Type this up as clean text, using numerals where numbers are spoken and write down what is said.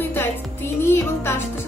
তাই তিনি এবং তার সাথে।